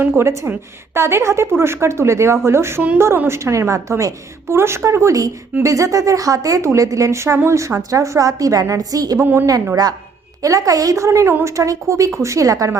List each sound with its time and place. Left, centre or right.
0.0 s a woman's voice: right
1.5 s a woman's voice: right
6.7 s a woman's voice: right
9.1 s a woman's voice: right
10.4 s speech: right